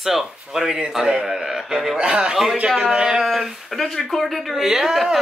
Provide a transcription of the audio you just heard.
So, what are we doing today? Oh, no. Oh my god! I just recorded already. Yeah.